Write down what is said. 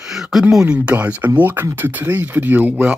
Good morning guys, and welcome to today's video where